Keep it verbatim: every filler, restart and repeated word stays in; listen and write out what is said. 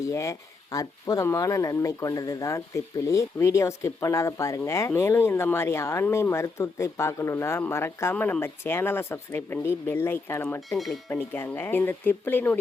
அற்புதமான நன்மை கொண்டது தான் திப்பிலி. வீடியோ ஸ்கிப் பண்ணாத பாருங்க. மேலும் இந்த மாதிரி ஆண்மை மருத்துவத்தை பார்க்கணுன்னா மறக்காம நம்ம சேனலை சப்ஸ்கிரைப் பண்ணி பெல் ஐக்கானை மட்டும் கிளிக் பண்ணிக்காங்க. இந்த திப்பிலினுடைய.